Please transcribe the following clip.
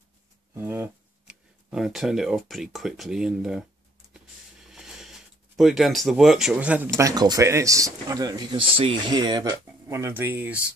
I turned it off pretty quickly and brought it down to the workshop. I've had the back of it, and it's, I don't know if you can see here, but one of these